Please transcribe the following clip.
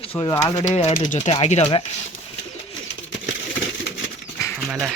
So ಇವು already ಎರಡು ಜೊತೆ ಆಗಿದ್ದಾವೆ. ಆಮೇಲೆ.